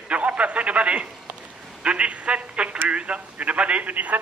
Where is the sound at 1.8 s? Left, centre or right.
Centre.